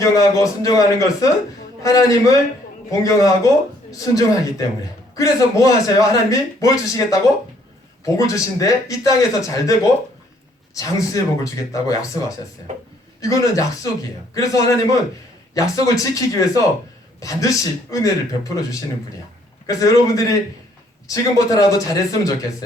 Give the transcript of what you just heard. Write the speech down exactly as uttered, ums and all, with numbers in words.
공경하고 순종하는 것은 하나님을 공경하고 순종하기 때문에. 그래서 뭐 하세요? 하나님이 뭘 주시겠다고? 복을 주신데 이 땅에서 잘 되고 장수의 복을 주겠다고 약속하셨어요. 이거는 약속이에요. 그래서 하나님은 약속을 지키기 위해서 반드시 은혜를 베풀어 주시는 분이야. 그래서 여러분들이 지금부터라도 잘했으면 좋겠어요.